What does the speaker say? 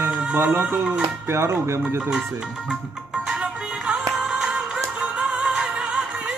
बालों तो प्यार हो गया मुझे तो इससे।